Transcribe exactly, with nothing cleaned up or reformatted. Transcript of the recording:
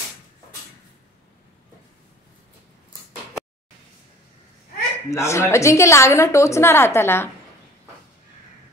लागला. अजिंक्य, लागणार, टोचणार हाताला.